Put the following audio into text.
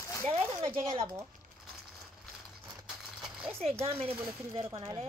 Daga, e kan ka jɛgɛ labɔ. Est-ce que gant bɛ ne bolo freezer kɔnɔ? Ale.